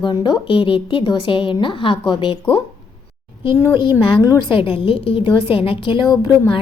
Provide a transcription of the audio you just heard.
ಈ ರೀತಿ ದೋಸೆಯನ್ನು ಹಾಕೋಬೇಕು. ಇನ್ನು ಈ ಮ್ಯಾಂಗ್ಳೂರ್ ಸೈಡಲ್ಲಿ ಈ ದೋಸೆನ ಕೆಲವೊಬ್ಬರು.